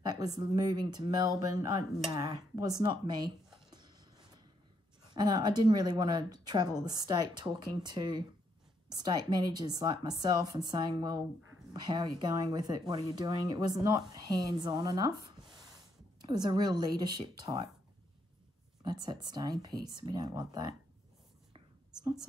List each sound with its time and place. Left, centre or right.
0.0 s speech: centre
3.7 s a sound: centre
5.1 s speech: centre
18.9 s speech: centre